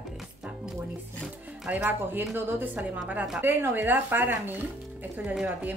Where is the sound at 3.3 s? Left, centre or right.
Right.